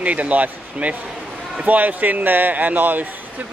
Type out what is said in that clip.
Need a license, miss. If I was in there and I was...